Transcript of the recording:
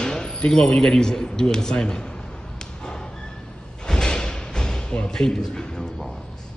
Think about when you got to do an assignment or a paper. No box.